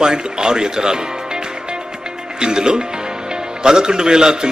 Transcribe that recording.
6 ఎకరాలు. ఇందులో 11,000.